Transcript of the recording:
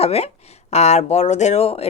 খাবে, আর বড়দেরও।